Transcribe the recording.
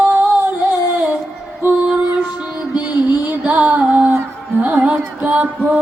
পরে পুরুষ বিদা ধাক্কা।